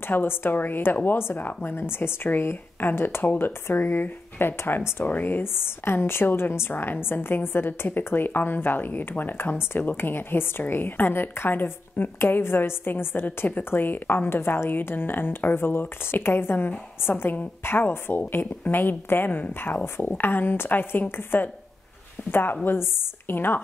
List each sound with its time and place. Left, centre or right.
0.1 s a woman's voice: left